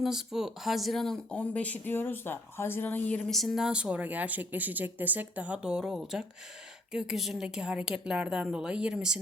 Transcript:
Bu Haziran'ın 15'i diyoruz da Haziran'ın 20'sinden sonra gerçekleşecek desek daha doğru olacak. Gökyüzündeki hareketlerden dolayı 20'sinden.